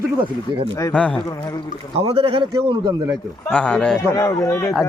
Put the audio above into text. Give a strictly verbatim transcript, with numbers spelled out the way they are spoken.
কতটুকু ছিল এখানে? হ্যাঁ হ্যাঁ। আমাদের এখানে কেউ অনুদান দেয় নাই তো। আহারে। আর।